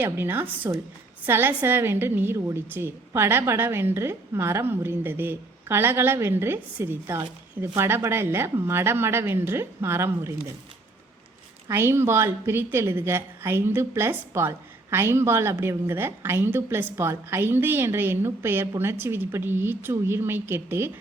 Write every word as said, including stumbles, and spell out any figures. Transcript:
அப்படின்னா சொல். சலசலவென்று நீர் ஓடிச்சு, படபடவென்று மரம் முறிந்தது, கலகலவென்று சிரித்தாள். இது படபட இல்லை, மடமடவென்று மரம் முறிந்தது. ஐம்பால் பிரித்தெழுதுக. ஐந்து ப்ளஸ் பால். ஐம்பால் அப்படிங்கிறத ஐந்து ப்ளஸ் பால். ஐந்து என்ற எண்ணுப்பெயர் புணர்ச்சி விதிப்படி ஈற்று உயிர்மெய் கெட்டு.